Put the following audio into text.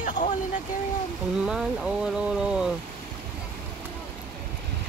All in a carry on. Man, all, all, all.